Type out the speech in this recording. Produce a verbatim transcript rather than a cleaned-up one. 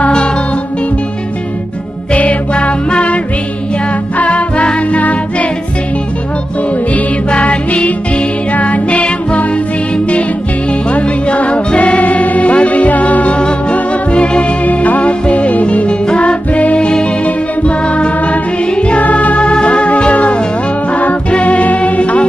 Tewa Maria abana b'ensi olibanihira n'engonzi nyingi. Maria, Ave, Maria, Ave, Ave, Ave Maria, Maria, Ave.